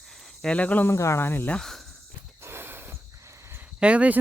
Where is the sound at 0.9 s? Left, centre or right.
Left.